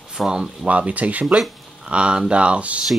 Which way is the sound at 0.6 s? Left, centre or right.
Right.